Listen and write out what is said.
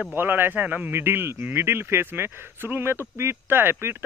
Bowler ऐसा है ना, मिडिल फेस में शुरू में तो पीटता है।